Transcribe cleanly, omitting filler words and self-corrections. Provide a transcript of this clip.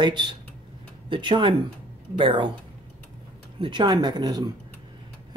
The chime barrel, the chime mechanism.